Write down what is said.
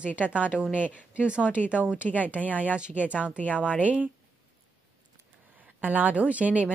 စီတပ်သားတအုပ်နဲ့ ပြူစောတီ3ဦး ထိခိုက်ဒဏ်ရာရရှိခဲ့ကြောင်း သိရပါသည်။ အလားတူ ယင်းနေ့မ